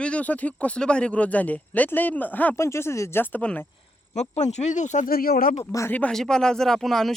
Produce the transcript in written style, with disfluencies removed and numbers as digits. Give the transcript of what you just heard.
दिवसात ही कसलं भारी ग्रोथ झाली. लईत लई हां 25 दिवस, जास्त पण नाही. मग 25 दिवसात जर एवढा भारी भाजीपाला जर आपण आणू.